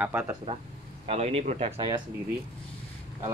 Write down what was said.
Apa terserah. Kalau ini produk saya sendiri.